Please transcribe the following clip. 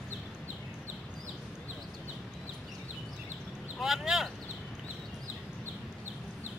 Con nhá.